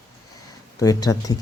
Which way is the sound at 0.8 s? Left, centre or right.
Centre.